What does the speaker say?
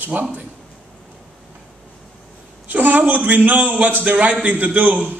One thing. So how would we know what's the right thing to do?